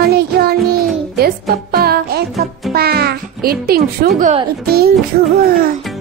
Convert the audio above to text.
Johnny, Johnny. Yes, Papa. Yes, Papa. Eating sugar. Eating sugar.